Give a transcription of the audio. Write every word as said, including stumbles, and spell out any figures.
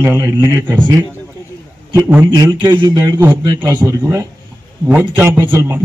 ಎಲ್ಲ ಇಲ್ಲಿಗೆ ಕರೆಸಿ ಒಂದು ಎಲ್ ಕೆ ಜಿಯಿಂದ ಹಿಡಿದು ಹತ್ತನೇ ಕ್ಲಾಸ್ವರೆಗೂ ಒಂದು ಕ್ಯಾಂಪಸ್ ಅಲ್ಲಿ.